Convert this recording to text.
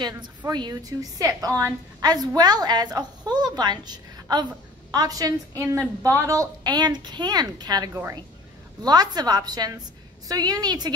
For you to sip on, as well as a whole bunch of options in the bottle and can category. Lots of options, so you need to